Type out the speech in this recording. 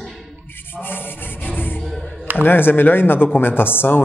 Aliás, é melhor ir na documentação.